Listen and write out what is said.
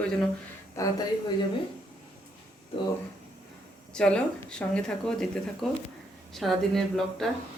ওই জন্য তাড়াতাড়ি হয়ে যাবে। তো চলো সঙ্গে থাকো, দেখতে থাকো সারাদিনের ব্লগটা।